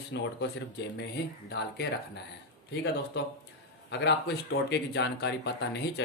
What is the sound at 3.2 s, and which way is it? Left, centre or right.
Speech, left.